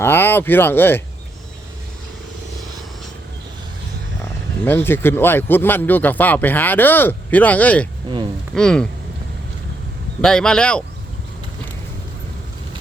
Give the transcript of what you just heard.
อ้าว พี่น้องเอ้ย แม่นสิขึ้นอ้อยขุดมันอยู่กับฟ้าวไปหาเด้อพี่น้องเอ้ย ได้มาแล้ว